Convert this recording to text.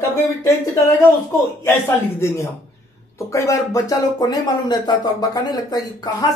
कभी कभी tan theta रहेगा उसको ऐसा लिख देंगे हम, तो कई बार बच्चा लोग को नहीं मालूम रहता तो अकबकाने लगता है कि कहां।